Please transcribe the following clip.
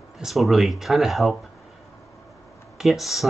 This will really kind of help get